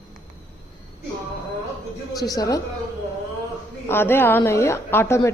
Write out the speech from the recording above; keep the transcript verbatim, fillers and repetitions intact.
చూసారా, అదే ఆన్ అయ్యి ఆటోమేటిక్.